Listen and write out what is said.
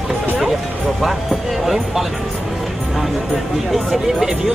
Queria provar? Esse ali é vinho.